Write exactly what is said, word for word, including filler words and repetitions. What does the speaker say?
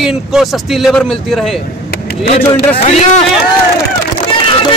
इनको सस्ती लेबर मिलती रहे। ये जो इंडस्ट्री।